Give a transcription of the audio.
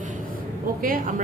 ওকে, আমরা।